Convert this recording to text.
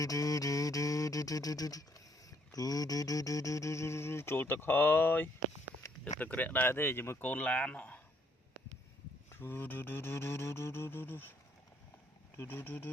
ចូលទឹកហើយ ទៅទឹករាក់ដែរទេជាមួយកូនឡាន។